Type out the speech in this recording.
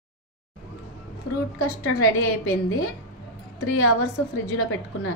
Fruit custard ready అయిపోయింది. 3 hours ఫ్రిడ్జ్లో పెట్టుకున్నాను.